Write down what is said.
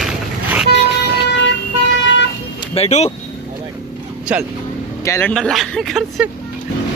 बैठू, चल कैलेंडर ला घर से।